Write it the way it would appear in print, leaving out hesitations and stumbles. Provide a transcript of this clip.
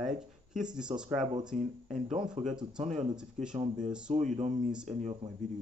Like, hit the subscribe button and don't forget to turn on your notification bell so you don't miss any of my videos.